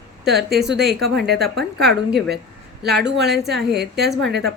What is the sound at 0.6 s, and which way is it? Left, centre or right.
Speech, right.